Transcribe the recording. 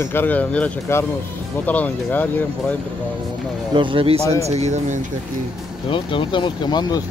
Se encarga de venir a checarnos, no tardan en llegar, llegan por ahí entre la una. Los revisan seguidamente aquí. Que no estemos quemando.